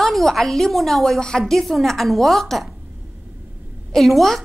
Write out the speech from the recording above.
يعلمنا ويحدثنا عن واقع. الواقع.